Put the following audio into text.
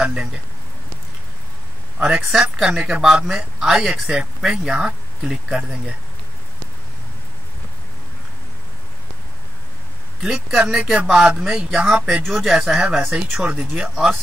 कर लेंगे और एक्सेप्ट करने के बाद में I accept पे यहाँ क्लिक कर देंगे। क्लिक करने के बाद में यहाँ पे जो जैसा है वैसे ही छोड़ दीजिए और।